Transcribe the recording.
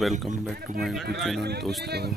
Welcome back to my YouTube channel. दोस्तों।